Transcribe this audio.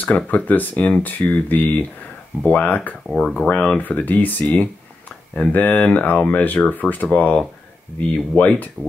Just going to put this into the black or ground for the DC, and then I'll measure first of all the white,